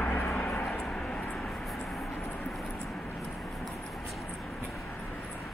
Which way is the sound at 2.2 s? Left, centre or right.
Left.